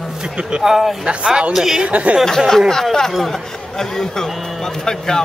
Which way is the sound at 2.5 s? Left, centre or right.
Centre.